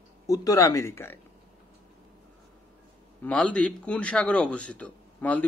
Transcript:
উত্তর আমেরিকায়। মালদ্বীপ কোন সাগরে অবস্থিত? মালদ্বীপ।